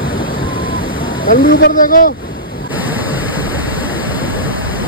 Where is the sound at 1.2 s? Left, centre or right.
Left.